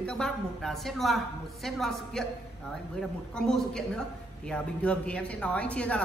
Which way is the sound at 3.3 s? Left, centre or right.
Centre.